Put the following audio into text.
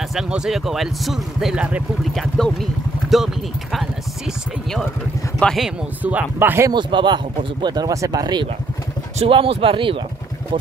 San José de Ocoa, el sur de la República Dominicana. Sí, señor. Bajemos, subamos, bajemos para abajo, por supuesto, no va a ser para arriba. Subamos para arriba. Por